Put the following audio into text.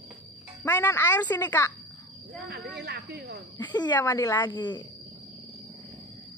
Mainan air sini, Kak. Mandi lagi kok. Iya, mandi lagi.